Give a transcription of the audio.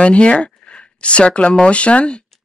In here, circular motion.